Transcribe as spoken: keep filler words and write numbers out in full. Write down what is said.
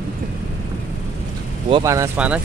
Gua panas-panas.